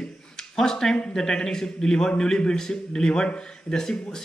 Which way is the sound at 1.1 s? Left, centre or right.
Centre.